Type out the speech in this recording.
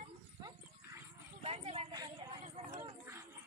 ಬಂದೆ ಬಂದೆ ಬಂದೆ.